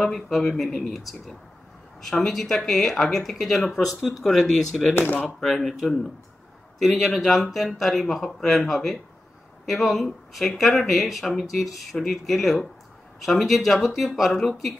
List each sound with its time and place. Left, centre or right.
0.0 s speech: centre
4.9 s speech: left
5.2 s speech: centre